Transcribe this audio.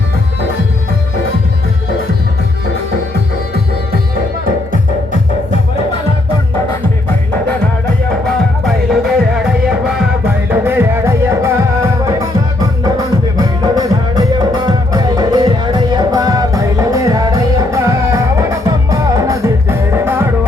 శబరిమల కొండ నుండి బయలుదేరాడయ్యప్ప. బయలుదేరాడయ్యప్ప, బయలుదేరాడయ్యప్ప. శబరిమల కొండ నుండి బయలుదేరాడయ్యప్ప. బయలుదేరాడయ్యప్ప, బయలుదేరాడయ్యప్ప. పావన పంబా నది చేరినాడు.